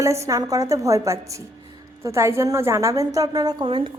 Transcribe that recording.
স্নান করাতে ভয় পাচ্ছি। তো তাই জন্য জানাবেন তো আপনারা কমেন্ট।